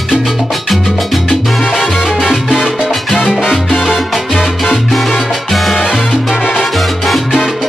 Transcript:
(no speech)